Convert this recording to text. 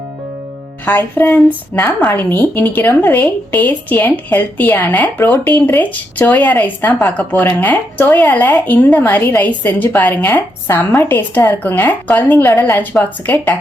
Hi friends, நான் மாலினி. இன்னைக்கு ரொம்பவே டேஸ்டி அண்ட் ஹெல்த்தியான protein rich soya rice தான் பார்க்க போறேங்க. சோயால இந்த மாதிரி ரைஸ் செஞ்சு பாருங்க, செம்ம டேஸ்டா இருக்குங்க. குழந்தைங்களோட லஞ்ச் பாக்ஸுக்கு.